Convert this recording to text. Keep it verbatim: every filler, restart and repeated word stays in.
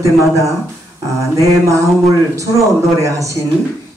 때마다 내 마음을 주로 노래하신.